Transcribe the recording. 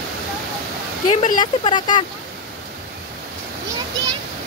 Kimberly, hazte para acá. Mira, tía.